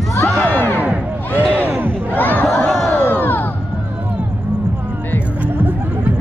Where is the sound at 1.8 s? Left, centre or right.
Right.